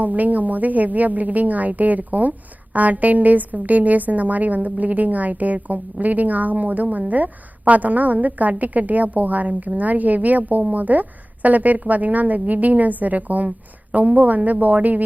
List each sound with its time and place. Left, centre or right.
0.0 s a woman's voice: right